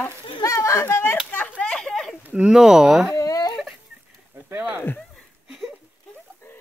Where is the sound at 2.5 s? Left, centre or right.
Centre.